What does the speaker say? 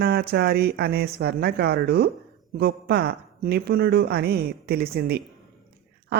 ఆచారి అనే స్వర్ణకారుడు గొప్ప నిపుణుడు అని తెలిసింది.